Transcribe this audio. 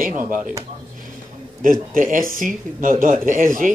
They know about it. The SC, no, the SJ.